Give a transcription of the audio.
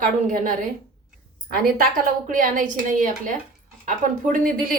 काढून घेणार आहे. आणि ताकाला उकळी आणायची नाही आहे आपल्या. आपण फोडणी दिली.